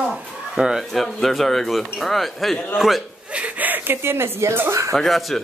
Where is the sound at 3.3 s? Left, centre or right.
Right.